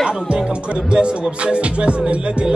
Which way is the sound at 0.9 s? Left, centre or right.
Right.